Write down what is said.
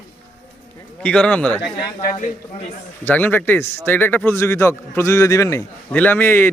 কি করেন আপনারা? Juggling practice. তো এটা একটা প্রতিযোগিতা হোক, প্রতিযোগিতা দিবেন নি? দিলে আমি।